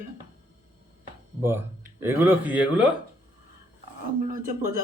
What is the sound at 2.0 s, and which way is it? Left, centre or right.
Speech, centre.